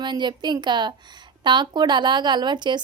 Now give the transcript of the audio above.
అని చెప్పి ఇంకా నాకు కూడా అలాగ అలవాటు.